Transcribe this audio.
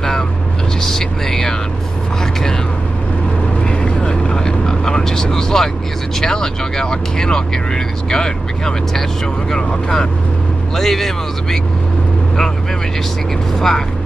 I was just sitting there going, fucking, it was like, it was a challenge. I go, I cannot get rid of this goat. I become attached to him. I can't leave him. It was a big, and I remember just thinking, fuck.